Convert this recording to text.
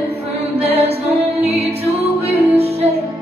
There's no need to be ashamed.